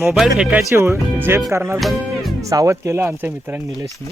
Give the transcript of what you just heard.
Mobile फेकायची झेप करणार, पण सावध केलं आमच्या मित्रांनी निलेशनी.